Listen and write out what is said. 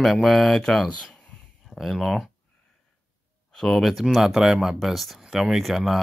M enwe chance. So but m na-try my best ka m nwee ike na.